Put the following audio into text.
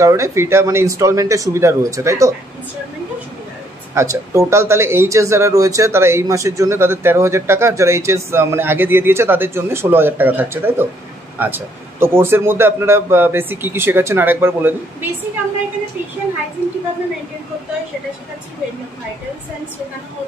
কারণে ফিটা মানে ইনস্টলমেন্টের সুবিধা রয়েছে, তাই তো? ইনস্টলমেন্টের সুবিধা রয়েছে। আচ্ছা, টোটাল তাহলে এইচএস যারা রয়েছে তারা এই মাসের জন্য তাদের 13,000 টাকা, আর যারা এইচএস মানে আগে দিয়ে দিয়েছে তাদের জন্য 16,000 টাকা থাকছে, তাই তো? আচ্ছা, তো কোর্সের মধ্যে আপনারা বেসিক কী কী শেখাচ্ছেন আরেকবার বলে দিন। বেসিক আমরা এখানে ফেশিয়াল হাইজিন কিভাবে মেনটেন করতে হয় সেটা শেখাচ্ছি, ভাইটাল সাইন্স শেখানো।